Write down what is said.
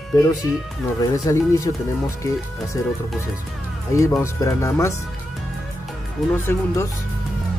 Pero si nos regresa al inicio tenemos que hacer otro proceso. Ahí vamos a esperar nada más unos segundos.